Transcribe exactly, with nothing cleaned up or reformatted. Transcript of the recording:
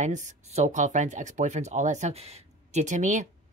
So-called friends, ex-boyfriends, all that stuff did to me.